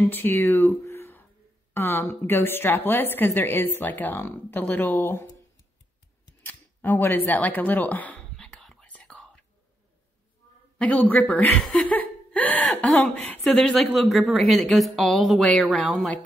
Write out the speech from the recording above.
To go strapless, because there is like the little, oh, what is that? Like a little, oh my God, what is that called? Like a little gripper. So there's like a little gripper right here that goes all the way around like